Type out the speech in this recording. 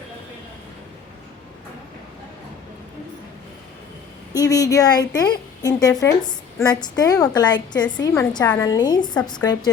ఈ వీడియో అయితే ఇంతే ఫ్రెండ్స్. నచ్చితే ఒక లైక్ చేసి మన ఛానల్ని సబ్స్క్రైబ్.